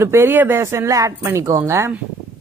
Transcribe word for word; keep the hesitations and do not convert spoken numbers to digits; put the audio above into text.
ஒரு பெரிய பேசனில் ஆட் பண்ணிக்கோங்க.